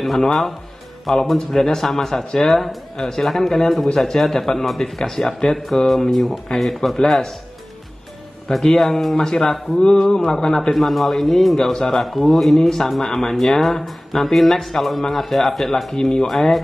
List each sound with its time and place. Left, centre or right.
0.0 s a man's voice: centre
8.6 s a man's voice: centre